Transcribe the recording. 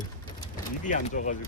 미리 앉아가지고.